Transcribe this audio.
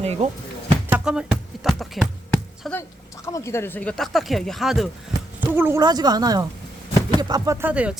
이거 잠깐만, 이 딱딱해. 사장님 잠깐만 기다려주세요. 이거 딱딱해요. 이게 하드. 쪼글쪼글하지가 않아요. 이게 빳빳하대요.